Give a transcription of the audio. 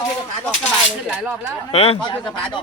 รถกระบะขึ้นหลายรอบแล้ว ฮะ ขึ้นสะพานออก